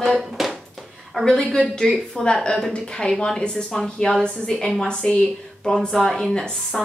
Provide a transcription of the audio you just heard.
A really good dupe for that Urban Decay one is this one here. This is the NYC bronzer in